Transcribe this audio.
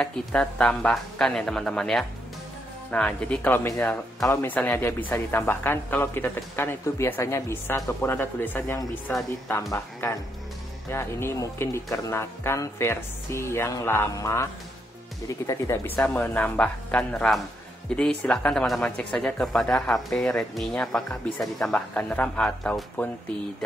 Kita tambahkan ya teman-teman ya. Nah, jadi kalau misalnya dia bisa ditambahkan, kalau kita tekan itu biasanya bisa, ataupun ada tulisan yang bisa ditambahkan. Ya, ini mungkin dikarenakan versi yang lama, jadi kita tidak bisa menambahkan RAM. Jadi silahkan teman-teman cek saja kepada HP Redmi-nya apakah bisa ditambahkan RAM ataupun tidak.